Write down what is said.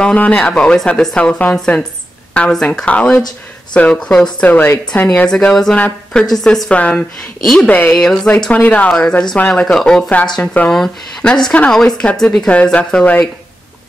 On it. I've always had this telephone since I was in college, so close to like 10 years ago is when I purchased this from eBay. It was like $20. I just wanted like an old-fashioned phone, and I just kind of always kept it because I feel like